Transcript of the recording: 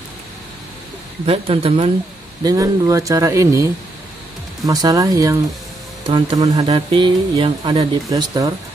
Baik teman-teman, dengan dua cara ini, masalah yang teman-teman hadapi yang ada di Play Store.